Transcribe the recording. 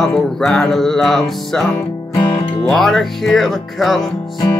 I'll write a love song. Wanna hear the colors.